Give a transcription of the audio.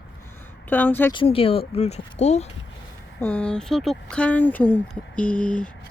토양 살충제를 줬고 소독한 이.